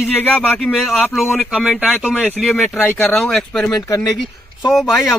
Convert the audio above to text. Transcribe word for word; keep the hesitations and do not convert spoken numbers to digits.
कीजिएगा। बाकी मैं आप लोगों ने कमेंट आए तो मैं इसलिए मैं ट्राई कर रहा हूँ एक्सपेरिमेंट करने की। सो भाई।